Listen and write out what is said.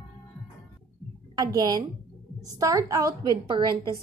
Again, start out with parentheses.